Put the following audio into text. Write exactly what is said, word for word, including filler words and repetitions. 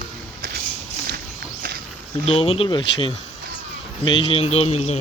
Doğumudur belki şeyin. Meiji'nin doğum yıldönümü.